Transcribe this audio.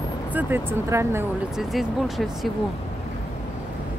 С этой центральной улицы. Здесь больше всего.